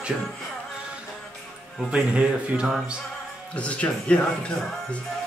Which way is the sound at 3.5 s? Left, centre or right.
Left.